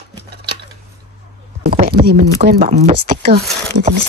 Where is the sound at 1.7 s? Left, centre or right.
Right.